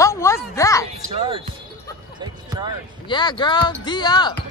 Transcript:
What was that? Take the charge. Take the charge. Yeah, girl, D up.